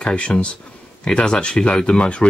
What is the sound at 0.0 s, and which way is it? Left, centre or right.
Speech, left.